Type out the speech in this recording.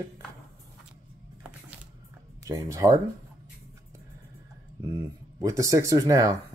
James Harden. With the Sixers now.